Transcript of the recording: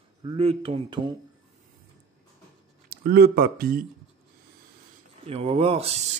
Le tonton, le papy. Et on va voir ce